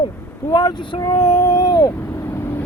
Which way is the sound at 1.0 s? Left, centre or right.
Left.